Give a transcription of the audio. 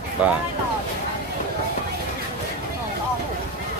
បាទ។